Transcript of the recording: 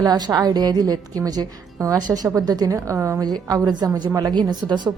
मला अशा आयडिया दिलेत की म्हणजे अशा अशा पद्धतीनं म्हणजे आवरत जा, म्हणजे मला घेणं सुद्धा सोपं.